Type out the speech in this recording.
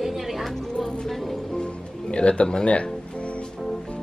Dia nyari aku kan. Ini ada temennya.